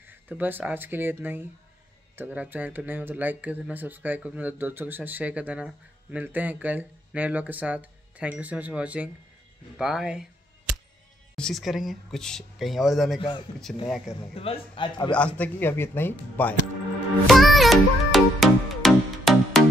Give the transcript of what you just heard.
तो बस आज के लिए इतना ही। तो अगर आप चैनल पर नए हो तो लाइक कर देना, सब्सक्राइब कर देना, दोस्तों के साथ शेयर कर देना। मिलते हैं कल नए व्लॉग के साथ। Thank you so much for watching, bye. कोशिश करेंगे कुछ कहीं और जाने का, कुछ नया करने का। तो बस आज अब आज तक ही अभी इतना ही, बाय।